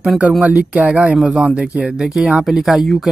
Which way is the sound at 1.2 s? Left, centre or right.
Centre.